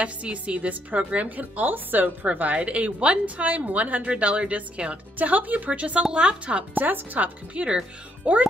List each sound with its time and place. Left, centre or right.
0.0 s speech: right
2.5 s speech: right
4.0 s speech: right
6.7 s speech: right
7.6 s speech: right